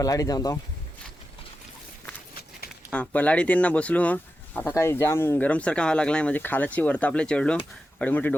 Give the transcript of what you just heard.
पलाडी जाऊन तो. हां, पलाडी त्यांना बसलो हो. आता काही जाम गरम सारखा व्हायला लागला आहे, म्हणजे खालाची वरता आपले चढलो अडी मोठी.